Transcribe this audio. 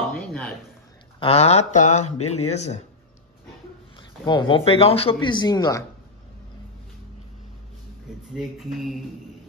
Nem nada. Ah, tá. Beleza. Bom, vamos pegar um choppzinho lá. Quer dizer que.